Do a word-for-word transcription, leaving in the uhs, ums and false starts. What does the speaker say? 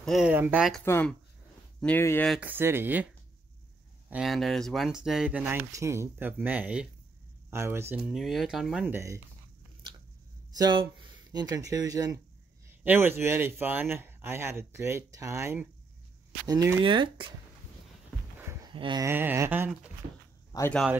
Hey, I'm back from New York City, and it is Wednesday the nineteenth of May. I was in New York on Monday. So, in conclusion, it was really fun. I had a great time in New York, and I got a